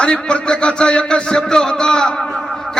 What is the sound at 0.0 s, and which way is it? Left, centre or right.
A man's voice, centre.